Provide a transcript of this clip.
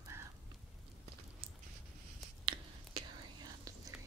Carry out three.